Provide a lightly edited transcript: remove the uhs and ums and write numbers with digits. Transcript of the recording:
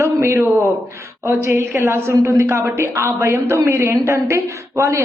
మీరు జైలుకి వెళ్ళాల్సి ఉంటుంది. కాబట్టి ఆ భయంతో మీరు ఏంటంటే వాళ్ళు.